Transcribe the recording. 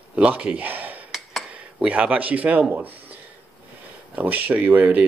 Lucky, we have actually found one. I will show you where it